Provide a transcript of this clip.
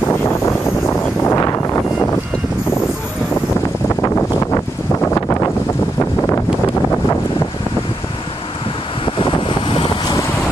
(no speech)